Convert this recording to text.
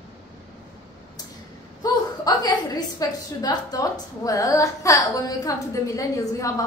Whew, okay, respect to that thought. Well, when we come to the millennials, we have a